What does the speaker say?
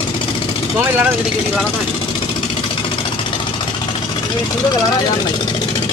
তুমি লাড়া দিকে লাড়া সুন্দর লাড়া নাই।